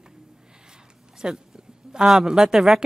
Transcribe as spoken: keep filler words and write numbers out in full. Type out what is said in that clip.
So, um, let the record.